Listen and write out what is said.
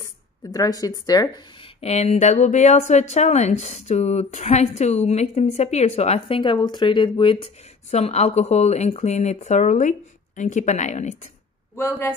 The dry sheets there, and that will be also a challenge to try to make them disappear. So I think I will treat it with some alcohol and clean it thoroughly and keep an eye on it. Well guys,